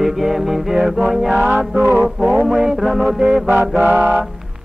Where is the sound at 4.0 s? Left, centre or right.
Right.